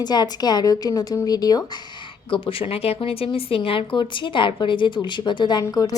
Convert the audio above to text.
যে আজকে আরও একটি নতুন ভিডিও। গোপুসোনাকে এখন এই যে আমি সিঙ্গার করছি, তারপরে যে তুলসী পাতা দান করছি।